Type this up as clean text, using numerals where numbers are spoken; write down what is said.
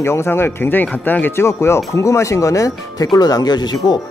영상을 굉장히 간단하게 찍었고요. 궁금하신 거는 댓글로 남겨주시고.